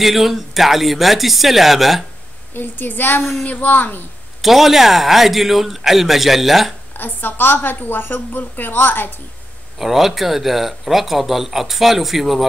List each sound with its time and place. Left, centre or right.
0.0 s speech: centre
2.5 s a woman's voice: left
4.4 s speech: centre
7.0 s a woman's voice: left
9.8 s speech: centre